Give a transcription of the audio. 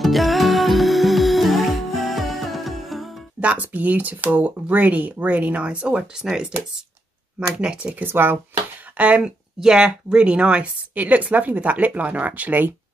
That's beautiful. Really, really nice. Oh, I just noticed it's magnetic as well. Yeah, really nice. It looks lovely with that lip liner, actually.